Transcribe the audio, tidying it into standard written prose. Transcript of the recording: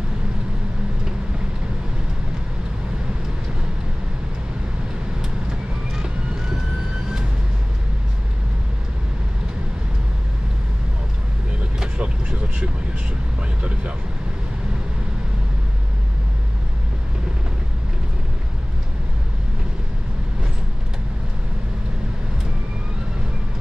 O tak, najlepiej na środku się zatrzymaj jeszcze, panie taryfiarzu.